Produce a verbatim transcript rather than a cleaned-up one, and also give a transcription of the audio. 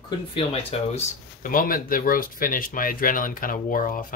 Couldn't feel my toes. The moment the roast finished, my adrenaline kind of wore off.